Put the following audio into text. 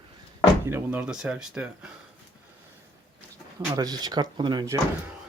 Yine bunları da serviste aracı çıkartmadan önce.